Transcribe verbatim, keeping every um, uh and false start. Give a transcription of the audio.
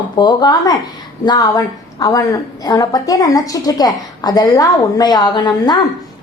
போகாம நான் அவன் அவன் அவனை பற்றியே நான் நினச்சிட்டு இருக்கேன். அதெல்லாம் உண்மையாகணும்னா.